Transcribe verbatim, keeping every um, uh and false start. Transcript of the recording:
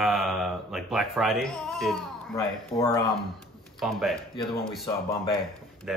Uh, like Black Friday did. Right. Or um, Bombay. The other one we saw, Bombay. That.